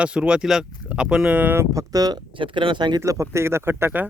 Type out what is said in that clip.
सुरुवातीला आपण फक्त शेतकऱ्यांना सांगितलं, फक्त एकदा खत टाका.